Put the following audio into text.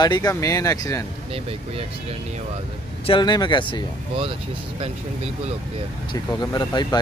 गाड़ी का main accident? नहीं भाई, कोई एक्सीडेंट नहीं है, आवाज़ है। चलने में कैसी है? बहुत अच्छी, सस्पेंशन बिल्कुल ओके है। ठीक हो गया मेरा भाई।